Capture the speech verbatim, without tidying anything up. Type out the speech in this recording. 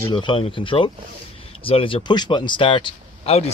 Digital climate control, as well as your push button start, Audi.